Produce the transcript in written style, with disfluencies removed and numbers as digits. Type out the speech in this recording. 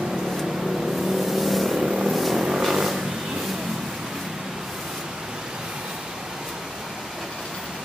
(no speech)